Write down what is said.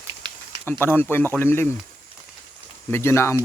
Ang panahon po ay makulimlim. Medyo.